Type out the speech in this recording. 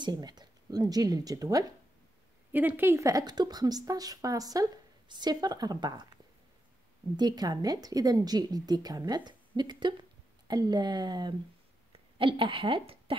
ديسيمتر. نجي للجدول. إذا كيف أكتب 15.04 ديكامتر؟ إذا نجي للديكامتر نكتب الأحاد.